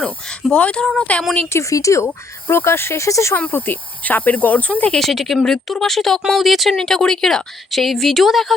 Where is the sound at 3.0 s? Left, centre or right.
Left.